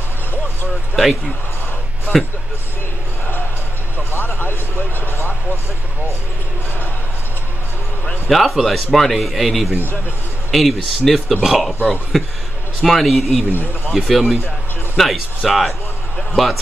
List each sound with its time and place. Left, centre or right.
0.9 s a man's voice: centre
4.1 s speech: left
4.4 s speech: left
8.3 s a man's voice: centre